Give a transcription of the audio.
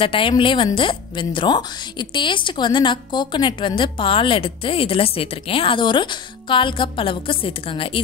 இந்த டைம்லேயே வந்து வெந்துடும். டேஸ்ட்டுக்கு வந்து நான் கோகோனட் வந்து பால் எடுத்து இதில் சேர்த்துருக்கேன். அது ஒரு 1/4 கப் அளவுக்கு சேர்த்துக்கோங்க.